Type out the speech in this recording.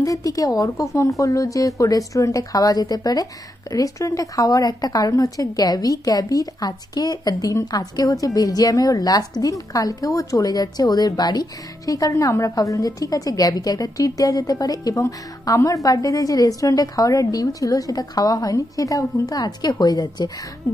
সন্ধ্যের দিকে অর্ক ফোন করলো যে রেস্টুরেন্টে খাওয়া যেতে পারে। রেস্টুরেন্টে খাওয়ার একটা কারণ হচ্ছে গ্যাবির আজকে হচ্ছে বেলজিয়ামে ওর লাস্ট দিন, কালকেও চলে যাচ্ছে ওদের বাড়ি। সেই কারণে আমরা ভাবলাম যে ঠিক আছে, গ্যাবিকে একটা ট্রিট দেওয়া যেতে পারে। এবং আমার বার্থডেতে যে রেস্টুরেন্টে খাওয়ার ডিউ ছিল সেটা খাওয়া হয়নি, সেটাও কিন্তু আজকে হয়ে যাচ্ছে।